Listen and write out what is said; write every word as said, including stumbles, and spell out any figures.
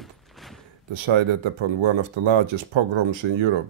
Decided upon one of the largest pogroms in Europe.